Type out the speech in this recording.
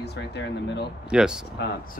Right there in the middle. Yes. So.